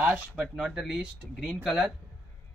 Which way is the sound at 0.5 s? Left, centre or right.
Centre.